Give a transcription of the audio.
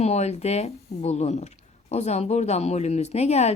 Molde bulunur. O zaman buradan molümüz ne geldi?